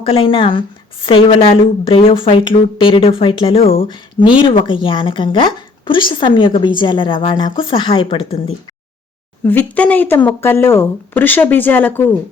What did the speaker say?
మొక్కలైన శైవలాలు, బ్రయోఫైట్లు, టెరిడోఫైట్లలో నీరు ఒక యానకంగా పురుష సంయోగ బీజాల రవాణాకు సహాయపడుతుంది. విత్తనయుత మొక్కల్లో పురుష బీజాలకు